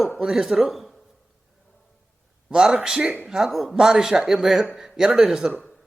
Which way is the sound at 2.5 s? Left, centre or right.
Centre.